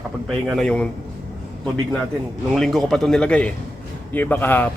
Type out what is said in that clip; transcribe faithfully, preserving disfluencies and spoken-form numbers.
Kapag pahinga na yung tubig natin. Nung linggo ko pa ito nilagay eh. Yung iba kahapon.